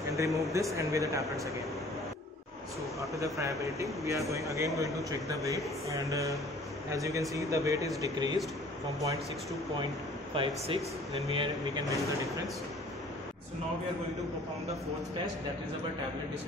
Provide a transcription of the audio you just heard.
And remove this and weigh the tablets again. So after the friability, we are again going to check the weight, and as you can see, the weight is decreased from 0.6 to 0.56. Then we can measure the difference. So now we are going to perform the fourth test, that is our tablet.